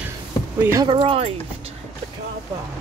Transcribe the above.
We have arrived at the car park.